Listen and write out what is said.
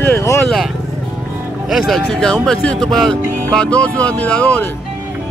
Bien, hola. Esa chica, un besito para todos sus admiradores.